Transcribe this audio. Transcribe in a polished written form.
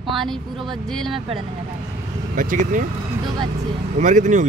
पानी पूरा बस जेल में पड़ने लगा। बच्चे कितने हैं? 2 बच्चे हैं। उम्र कितनी होगी?